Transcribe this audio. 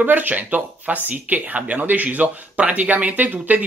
5% fa sì che abbiano deciso praticamente tutte di